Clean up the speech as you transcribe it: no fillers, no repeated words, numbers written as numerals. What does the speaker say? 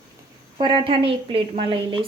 પરાઠાને એક પ્લેટમાં લઈ લઈશું.